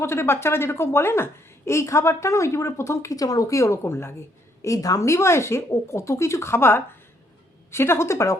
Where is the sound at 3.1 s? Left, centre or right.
Left.